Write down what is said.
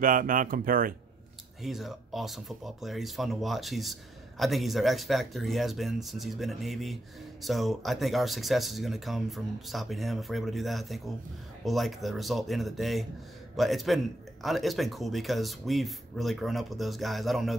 About Malcolm Perry? He's an awesome football player. He's fun to watch. I think he's their X factor. He has been since he's been at Navy. So I think our success is going to come from stopping him. If we're able to do that, I think we'll like the result at the end of the day. But it's been cool because we've really grown up with those guys. I don't know.